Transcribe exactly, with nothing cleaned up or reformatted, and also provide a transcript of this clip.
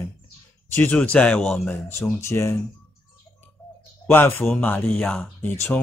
居住在我们中间。万福玛利亚，你充。